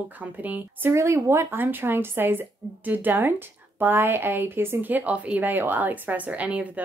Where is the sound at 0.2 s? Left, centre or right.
Right.